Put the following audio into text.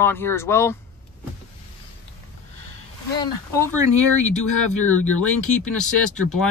On here as well. And then over in here, you do have your lane keeping assist, your blind.